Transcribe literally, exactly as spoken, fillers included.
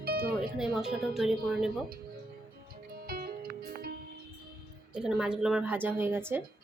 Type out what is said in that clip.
তো এখানে এই মশলাটাও তৈরি করে নেব। এখানে মাছগুলো আমার ভাজা হয়ে গেছে।